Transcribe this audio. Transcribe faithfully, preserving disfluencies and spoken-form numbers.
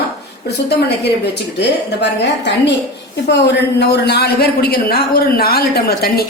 இப்படி சுத்தம் பண்ண கீரை இப்படி வச்சுக்கிட்டு இந்த பாருங்க தண்ணி. இப்போ ஒரு ஒரு நாலு பேர் குடிக்கணும்னா ஒரு நாலு டம்ளர் தண்ணி.